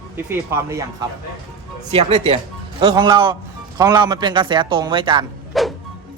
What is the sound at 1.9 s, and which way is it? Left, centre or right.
A man's voice, centre.